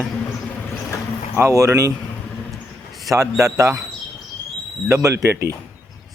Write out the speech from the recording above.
આ ઓરણી 7 દાતા ડબલ પેટી.